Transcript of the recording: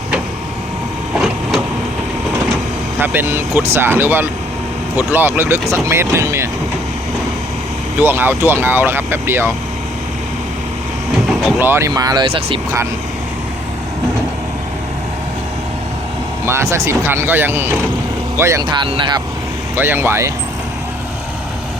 ถ้าเป็นขุดสระหรือว่า ขุดลอกลึกๆสักเมตรหนึ่งเนี่ย จ้วงเอาจ้วงเอาแล้วครับแป๊บเดียว หกล้อนี่มาเลยสัก10 คัน มาสัก10 คันก็ยังทันนะครับ ก็ยังไหว